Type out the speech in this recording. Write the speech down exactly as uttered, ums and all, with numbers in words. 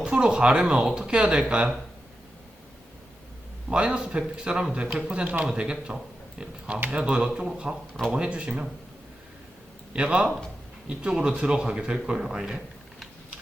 옆으로 가려면 어떻게 해야 될까요? 마이너스 백 픽셀 하면 돼. 백 퍼센트 하면 되겠죠. 이렇게 가. 야, 너 이쪽으로 가. 라고 해주시면 얘가 이쪽으로 들어가게 될 거예요. 아예.